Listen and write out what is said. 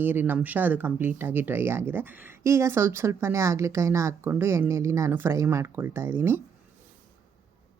ನೀರಿನ ಅಂಶ ಅದು ಕಂಪ್ಲೀಟಾಗಿ ಡ್ರೈ ಆಗಿದೆ. ಈಗ ಸ್ವಲ್ಪ ಸ್ವಲ್ಪನೇ ಹಾಗಲಕಾಯಿನ ಹಾಕ್ಕೊಂಡು ಎಣ್ಣೆಯಲ್ಲಿ ನಾನು ಫ್ರೈ ಮಾಡ್ಕೊಳ್ತಾ ಇದ್ದೀನಿ.